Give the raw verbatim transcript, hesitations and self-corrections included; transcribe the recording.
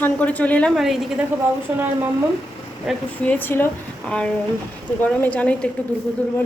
স্নান করে চলে এলাম। আর এইদিকে দেখো বাবু সোনা আর মাম্মাম ওরা একটু শুয়েছিল। আর গরমে জানোই তো একটু দুর্বল দুর্বল।